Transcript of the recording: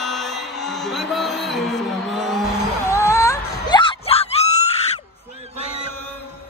Bye bye.